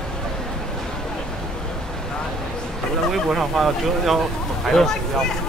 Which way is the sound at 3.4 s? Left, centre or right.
Centre.